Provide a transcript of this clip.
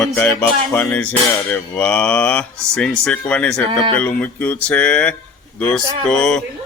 મકાઈ બાફવાની છે. અરે વાહ, સિંગ શેકવાની છે, તપેલું મૂક્યું છે દોસ્તો.